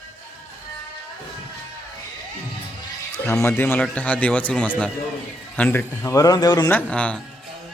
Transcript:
हा मध्ये मला वाटतं हा देवाचा रूम असणार. 100, हा बरोबर, देव रूम ना? हां.